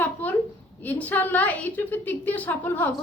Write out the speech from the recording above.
সফল, ইনশাল্লাহ ইউটিউবের দিক দিয়ে সফল হব।